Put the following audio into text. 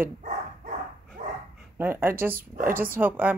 I just hope